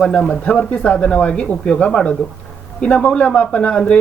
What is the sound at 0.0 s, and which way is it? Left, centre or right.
Speech, centre.